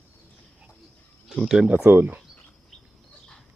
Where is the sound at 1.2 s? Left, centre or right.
Centre.